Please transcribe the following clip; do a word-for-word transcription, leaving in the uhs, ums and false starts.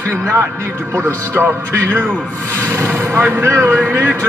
Do not need to put a stop to you. I merely need to.